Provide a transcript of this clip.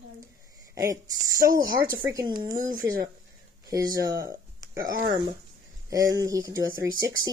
And it's so hard to freaking move his arm. And he can do a 360.